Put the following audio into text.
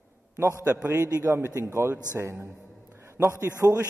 Noch der Prediger mit den Goldzähnen, noch die Furcht.